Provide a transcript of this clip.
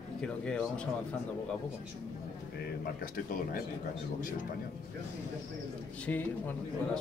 Creo que vamos avanzando poco a poco. Marcaste toda una época en el boxeo español. Sí, bueno, pues las